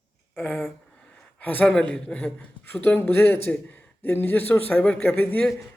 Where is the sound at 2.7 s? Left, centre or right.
Left.